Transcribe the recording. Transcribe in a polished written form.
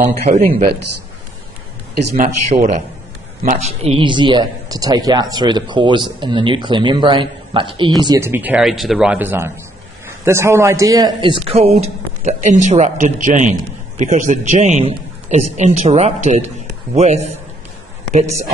Noncoding bits is much shorter, much easier to take out through the pores in the nuclear membrane, much easier to be carried to the ribosomes. This whole idea is called the interrupted gene, because the gene is interrupted with bits.